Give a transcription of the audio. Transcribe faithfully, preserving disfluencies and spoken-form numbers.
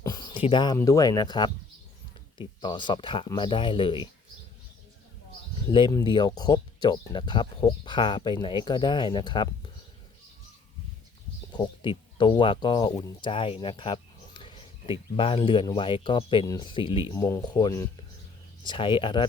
ที่ด้ามด้วยนะครับ ติดต่อสอบถามมาได้เลย เล่มเดียวครบจบนะครับ พกพาไปไหนก็ได้นะครับ พกติดตัวก็อุ่นใจนะครับ ติดบ้านเรือนไว้ก็เป็นสิริมงคล ใช้อารา